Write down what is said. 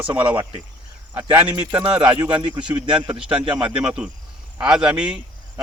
असं मला वाटते. त्यानिमित्तानं राजीव गांधी कृषी विज्ञान प्रतिष्ठानच्या माध्यमातून आज आम्ही